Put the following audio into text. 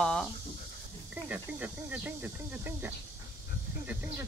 탱자 탱자 탱자 탱자 탱자 탱자 탱자 탱자.